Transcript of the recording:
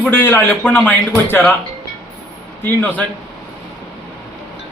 ఫుటేజీలు వాళ్ళు ఎప్పుడన్నా మా ఇంటికి వచ్చారా? తీయండి ఒకసారి.